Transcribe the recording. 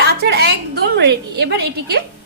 আচার একদম রেডি। এবার এটিকে